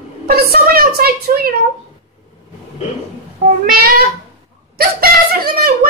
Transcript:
But there's somebody outside too, you know. Oh man, this bastard's in my way!